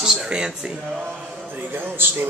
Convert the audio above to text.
Fancy. There you go. Steam.